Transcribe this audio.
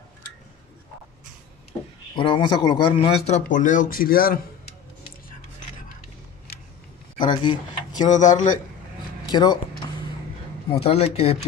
Ahora vamos a colocar nuestra polea auxiliar. Para aquí quiero mostrarle que